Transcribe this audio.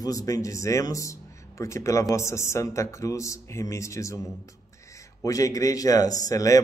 Vos bendizemos, porque pela vossa Santa Cruz remistes o mundo. Hoje a Igreja celebra